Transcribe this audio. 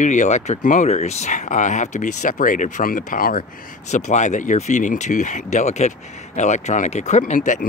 Electric motors have to be separated from the power supply that you're feeding to delicate electronic equipment that